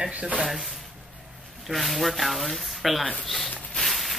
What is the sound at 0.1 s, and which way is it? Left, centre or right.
Speech, right.